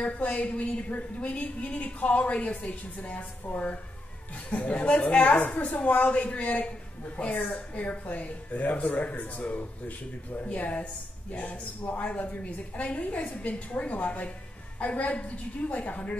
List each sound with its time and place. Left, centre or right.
0.0 s a woman's voice: left
4.5 s a woman's voice: left